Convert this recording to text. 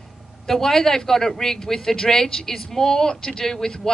The way they've got it rigged with the dredge is more to do with